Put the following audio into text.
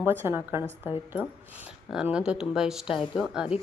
ಚೆನ್ನಾಗಿ ಕಾಣಿಸ್ತಾ ಇತ್ತು. ನನಗಂತೂ ತುಂಬ ಇಷ್ಟ ಆಯಿತು. ಅದಕ್ಕೆ.